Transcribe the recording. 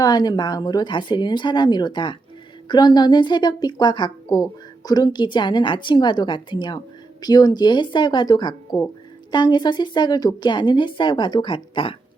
하는 마음으로 다스리는 사람이로다. 그런 너는 새벽빛과 같고 구름 끼지 않은 아침과도 같으며 비온 뒤에 햇살과도 같고 땅에서 새싹을 돋게 하는 햇살과도 같다.